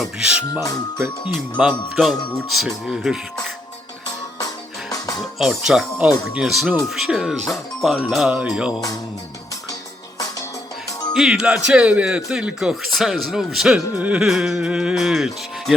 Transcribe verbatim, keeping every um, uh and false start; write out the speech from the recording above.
Robisz małpę i mam w domu cyrk. W oczach ognie znów się zapalają. I dla ciebie tylko chcę znów żyć.